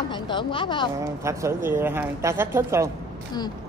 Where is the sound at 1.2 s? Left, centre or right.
Centre.